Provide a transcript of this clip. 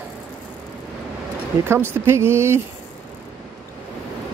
Here comes the piggy.